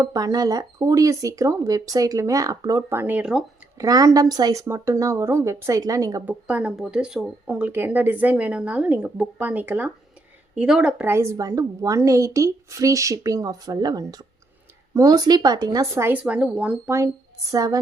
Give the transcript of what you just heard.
பண்ணலை. கூடிய சீக்கிரம் வெப்சைட்லையுமே அப்லோட் பண்ணிடுறோம். ரேண்டம் சைஸ் மட்டும்தான் வரும் வெப்சைட்டில் நீங்கள் புக் பண்ணும்போது. ஸோ உங்களுக்கு எந்த டிசைன் வேணும்னாலும் நீங்கள் புக் பண்ணிக்கலாம். இதோட ப்ரைஸ் வந்து 180, ஃப்ரீ ஷிப்பிங் ஆஃபரில் வந்துடும். மோஸ்ட்லி பார்த்தீங்கன்னா சைஸ் வந்து 1.7.